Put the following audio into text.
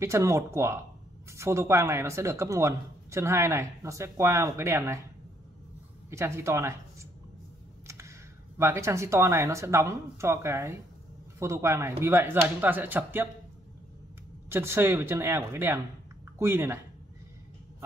Cái chân 1 của photo quang này nó sẽ được cấp nguồn, chân 2 này nó sẽ qua một cái đèn này, cái transistor này, và cái transistor này nó sẽ đóng cho cái photo quang này. Vì vậy giờ chúng ta sẽ chập tiếp chân C và chân E của cái đèn Q này này.